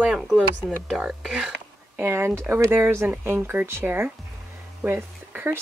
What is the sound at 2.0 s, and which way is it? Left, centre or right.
Speech, right.